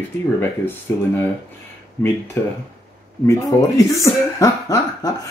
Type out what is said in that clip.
Rebecca's still in her mid to mid 40s.